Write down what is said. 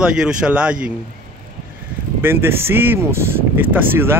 Yerushalayim. Bendecimos esta ciudad.